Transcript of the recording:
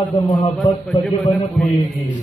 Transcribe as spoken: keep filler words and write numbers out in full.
د محبت په ژبه نه پوهېږي.